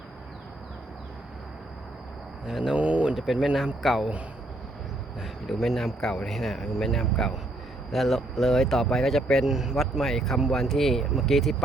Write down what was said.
นะนู่นจะเป็นแม่น้ำเก่า นะไปดูแม่น้ำเก่าเลยนะดูแม่น้ำเก่า แล้วเลยต่อไปก็จะเป็นวัดใหม่คำวันที่เมื่อกี้ที่